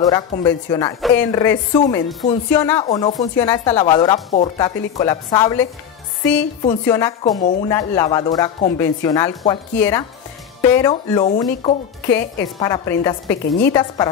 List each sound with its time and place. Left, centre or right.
0.0 s speech: centre
6.8 s speech: centre
7.3 s speech: centre
7.7 s speech: centre